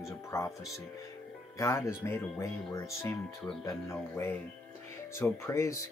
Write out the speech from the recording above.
Of prophecy. God has made a way where it seemed to have been no way. So praise.